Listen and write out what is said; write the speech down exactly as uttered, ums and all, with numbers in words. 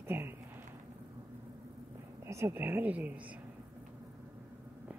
That. That's how bad it is.